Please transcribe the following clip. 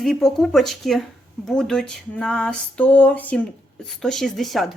Дві покупочки будуть на 107, 160.